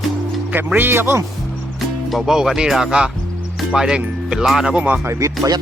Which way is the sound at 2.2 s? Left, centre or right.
Centre.